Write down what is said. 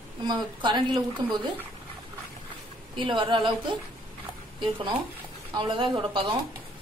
நம்ம கரண்டியில் ஊற்றும் போது கீழே வர்ற அளவுக்கு இருக்கணும். அவ்வளோதான் இதோட பதம்.